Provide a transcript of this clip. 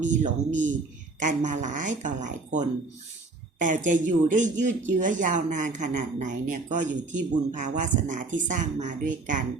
มีหลงมีกันมาหลายต่อหลายคน แต่จะอยู่ได้ยืดเยื้อยาวนานขนาดไหนเนี่ยก็อยู่ที่บุญภาวาสนาที่สร้างมาด้วยกัน